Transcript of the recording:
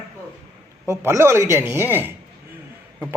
ஓ, பல்லு வளர்க்கிட்டியா நீ?